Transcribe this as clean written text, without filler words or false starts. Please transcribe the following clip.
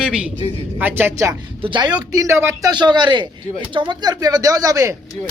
Baby. জি। আচ্ছা আচ্ছা, তো যাই হোক, তিনটা বাচ্চা সহকারে জি ভাই। এই চমৎকার পেয়ারটা দেওয়া যাবে। জি ভাই।